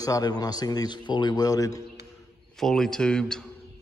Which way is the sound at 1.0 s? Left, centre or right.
Left.